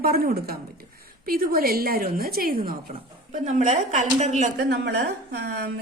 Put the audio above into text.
പറഞ്ഞു കൊടുക്കാൻ പറ്റും. അപ്പൊ ഇതുപോലെ എല്ലാവരും ഒന്ന് ചെയ്ത് നോക്കണം. ഇപ്പൊ നമ്മള് കലണ്ടറിലൊക്കെ നമ്മള്